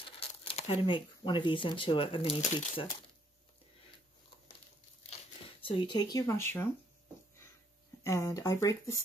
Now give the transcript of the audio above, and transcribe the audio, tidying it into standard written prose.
How to make one of these into a mini pizza. So you take your mushroom, and I break the